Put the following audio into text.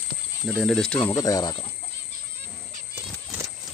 എന്നിട്ട് ഇതിന്റെ ലിസ്റ്റ് നമുക്ക് തയ്യാറാക്കാം.